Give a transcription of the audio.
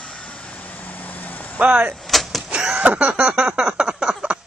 Bye.